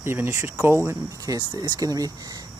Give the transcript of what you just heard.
Even you should call him because it's gonna be.